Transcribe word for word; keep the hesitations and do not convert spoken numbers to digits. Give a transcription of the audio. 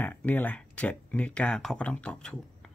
นี่อะไรเจ็ดนี่เก้าเขาก็ต้องตอบถูก